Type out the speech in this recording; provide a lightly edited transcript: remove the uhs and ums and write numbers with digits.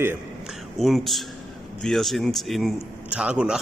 Und wir sind in Tag- und